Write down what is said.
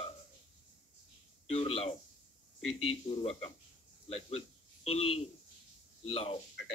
Pure love, Priti Purvakam, like with full love.